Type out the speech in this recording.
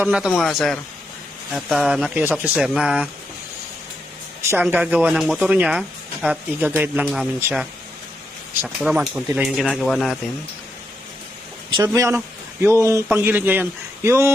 Na ito, mga sir. At nakiusap si sir na siya ang gagawa ng motor niya at iga-guide lang namin siya. Sakto naman, konti lang yung ginagawa natin. Isunod mo yung ano, yung panggilid ngayon. Yung